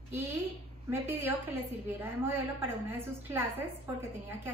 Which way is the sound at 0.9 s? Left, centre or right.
Centre.